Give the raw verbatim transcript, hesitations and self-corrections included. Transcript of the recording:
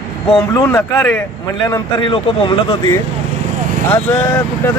बोंबलू नका रे म्हणल्यानंतर ही लोक बोंबलत होती. आज अ, कुठल्या.